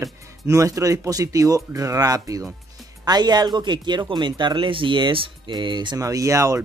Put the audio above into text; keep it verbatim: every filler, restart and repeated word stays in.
Nuestro dispositivo rápido. Hay algo que quiero comentarles y es, eh, se me había olvidado.